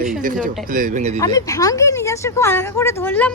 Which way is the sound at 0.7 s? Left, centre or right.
Right.